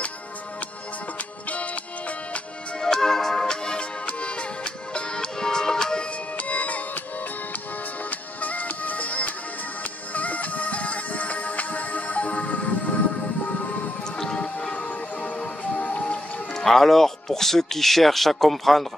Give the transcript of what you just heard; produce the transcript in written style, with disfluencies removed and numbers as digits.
Alors, pour ceux qui cherchent à comprendre